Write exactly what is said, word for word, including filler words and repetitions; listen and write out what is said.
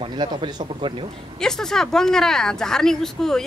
भन्नेलाई तपाईँले सपोर्ट गर्ने हो? यस्तो छ, बङ्गरा झार्ने उसको।